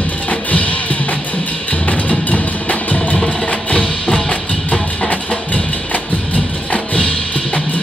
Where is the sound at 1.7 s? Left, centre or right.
Left.